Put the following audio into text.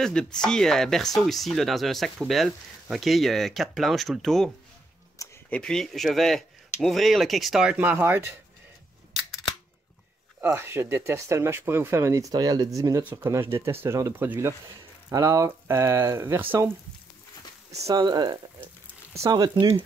De petit berceau ici, là, dans un sac poubelle. OK, il y a quatre planches tout le tour. Et puis, je vais m'ouvrir le Kickstart My Heart. Ah, je déteste tellement. Je pourrais vous faire un éditorial de 10 minutes sur comment je déteste ce genre de produit-là. Alors, versons sans retenue.